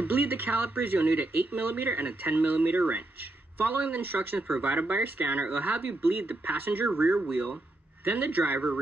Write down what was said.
To bleed the calipers, you'll need an 8mm and a 10mm wrench. Following the instructions provided by your scanner, it will have you bleed the passenger rear wheel, then the driver.